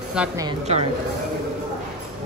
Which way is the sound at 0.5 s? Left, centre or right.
Right.